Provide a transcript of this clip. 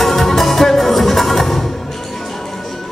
Стоп.